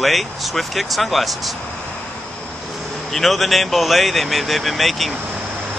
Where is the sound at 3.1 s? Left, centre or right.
Centre.